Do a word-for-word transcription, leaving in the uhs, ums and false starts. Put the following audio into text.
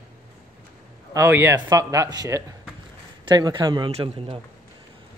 Oh yeah, fuck that shit. Take my camera, I'm jumping down.